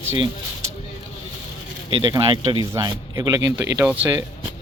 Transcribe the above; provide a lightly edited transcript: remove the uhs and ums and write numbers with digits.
এই দেখেন আরেকটা ডিজাইন, এগুলো কিন্তু এটা হচ্ছে।